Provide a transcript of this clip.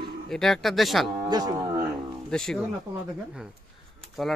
এটা একটা দেশাল। দেশি গরু। দেশি গরু। না, তোলা দেখেন। হ্যাঁ, তলা।